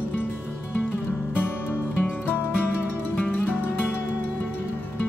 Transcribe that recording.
(no speech)